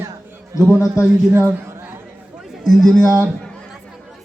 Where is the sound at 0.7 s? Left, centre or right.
Left.